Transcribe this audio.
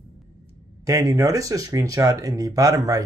Then you notice a screenshot in the bottom right.